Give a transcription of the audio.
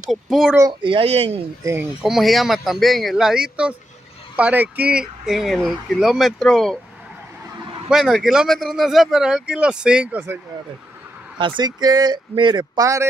Puro y hay en ¿cómo se llama también? Heladitos. Pare aquí en el kilómetro, bueno, el kilómetro no sé, pero es el kilo 5, señores. Así que, mire, pare.